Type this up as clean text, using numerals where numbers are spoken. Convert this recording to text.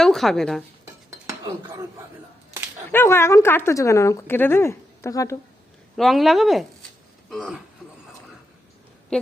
কেউ খাবে না। এখন কাটতেছো কেন? কেটে দেবে তা কাটো। রং লাগাবে?